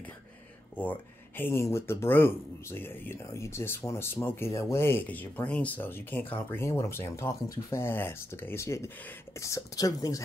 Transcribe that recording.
Or hanging with the bros. You know, you just want to smoke it away because your brain cells, you can't comprehend what I'm saying. I'm talking too fast. Okay, certain things.